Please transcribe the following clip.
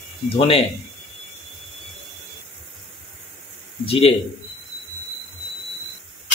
ধনে, জিরে।